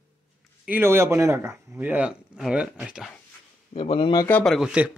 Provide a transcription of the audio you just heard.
Y lo voy a poner acá. A ver, ahí está. Voy a ponerme acá para que ustedes